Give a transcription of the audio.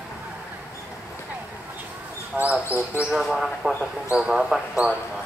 まもなく球場側の向こう信号が赤に変わります。